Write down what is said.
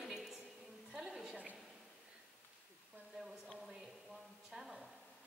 It in television when there was only one channel.